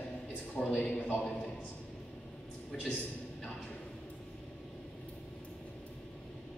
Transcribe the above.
It's correlating with all good things, which is not true.